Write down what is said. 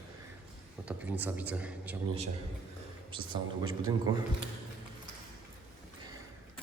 Bo ta piwnica, widzę, ciągnie się przez całą długość budynku.